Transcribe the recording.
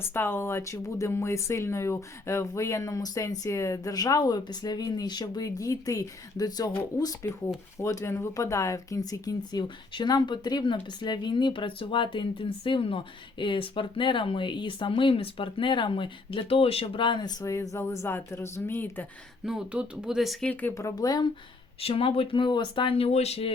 Ставила, чи будемо ми сильною в воєнному сенсі державою після війни, щоб дійти до цього успіху, от він випадає в кінці кінців, що нам потрібно після війни працювати інтенсивно з партнерами і самими з партнерами для того, щоб рани свої зализати, розумієте? Ну, тут буде скільки проблем, що, мабуть, ми в останню очередь.